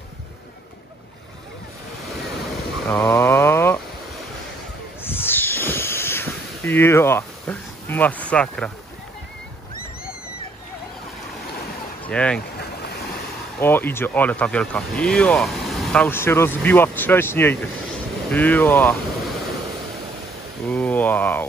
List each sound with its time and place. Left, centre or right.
2.5 s vehicle: centre
5.0 s snake: centre
12.0 s speech: centre
13.6 s speech: centre
20.7 s speech: centre